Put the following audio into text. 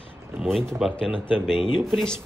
Muito bacana também. E o principal